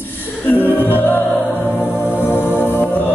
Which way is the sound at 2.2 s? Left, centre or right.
Left.